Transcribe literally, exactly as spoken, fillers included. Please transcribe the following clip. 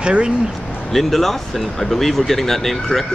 Perrin Lindelof, and I believe we're getting that name correctly.